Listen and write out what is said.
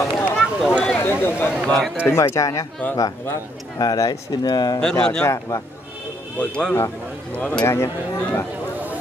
Vâng. Kính mời cha nhé. Vâng. Đấy, xin chào cha. Vâng. Mời quá. Mời anh nhé. Vâng.